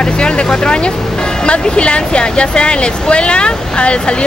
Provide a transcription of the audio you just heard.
Parecido al de 4 años. Más vigilancia, ya sea en la escuela, al salir.